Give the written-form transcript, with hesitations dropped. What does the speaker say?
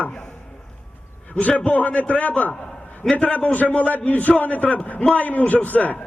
Вже Бога не треба, не треба вже молебні, нічого не треба, маємо вже все.